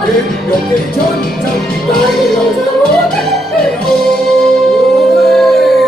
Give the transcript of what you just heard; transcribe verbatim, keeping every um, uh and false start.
血肉記春秋，大義留在我的。